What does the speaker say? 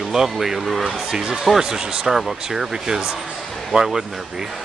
Lovely Allure of the Seas. Of course there's a Starbucks here, because why wouldn't there be?